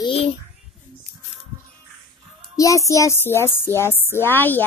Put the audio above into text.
Yes, yes, yes, yes, yeah.